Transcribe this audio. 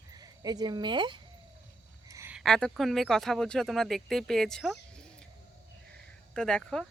এই যে মেয়ে, এতক্ষণ মেয়ে কথা বলছিল, তোমরা দেখতেই পেয়েছো। তো দেখো।